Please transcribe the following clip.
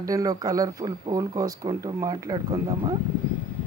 గార్డెన్లో కలర్ఫుల్ పూలు కోసుకుంటూ మాట్లాడుకుందామా?